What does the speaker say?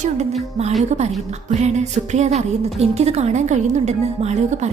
ഉണ്ടെന്ന് മാളവിക പറയുന്നു. അപ്പോഴാണ് സുപ്രിയ അത് അറിയുന്നത്. എനിക്കത് കാണാൻ കഴിയുന്നുണ്ടെന്ന് മാളവിക.